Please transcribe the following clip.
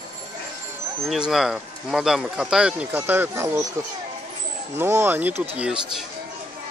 Не знаю, мадамы катают, не катают на лодках, но они тут есть.